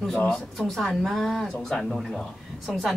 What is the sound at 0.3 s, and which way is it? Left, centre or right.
Speech, centre.